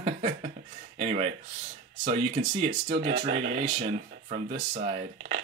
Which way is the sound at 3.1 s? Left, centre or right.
Right.